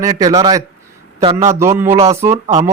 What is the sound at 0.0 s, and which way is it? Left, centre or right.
Speech, centre.